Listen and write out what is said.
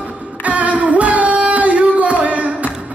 And where you going?